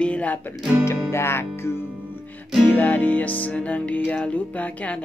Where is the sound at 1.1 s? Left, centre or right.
Left.